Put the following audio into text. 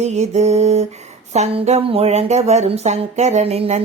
இது. சங்கம் முழங்க வரும் சங்கரனின்.